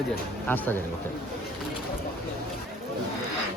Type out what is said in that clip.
Asta Jerry, okay.